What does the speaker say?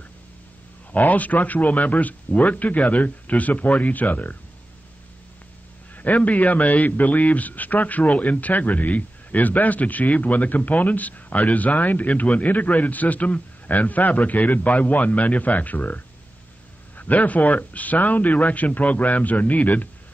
All structural members work together to support each other. MBMA believes structural integrity is best achieved when the components are designed into an integrated system and fabricated by one manufacturer. Therefore, sound erection programs are needed.